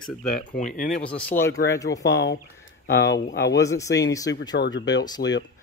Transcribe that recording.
At that point, and it was a slow gradual fall. I wasn't seeing any supercharger belt slip.